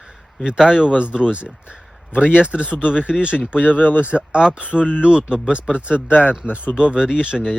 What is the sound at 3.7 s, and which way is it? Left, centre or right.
Speech, left.